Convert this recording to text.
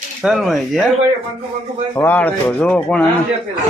શરમાઈ છે. વાળ તો જો પણ.